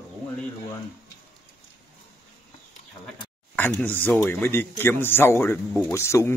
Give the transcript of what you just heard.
Ăn rồi mới đi kiếm rau để bổ sung.